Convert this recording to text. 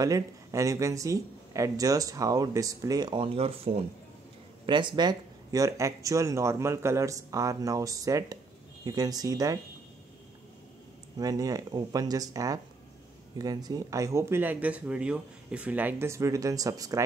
It and you can see adjust how display on your phone. Press back, your actual normal colors are now set. You can see that when you open just app, you can see. I hope you like this video. If you like this video, then subscribe.